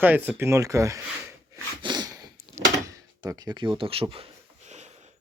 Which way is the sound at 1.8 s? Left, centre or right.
Right.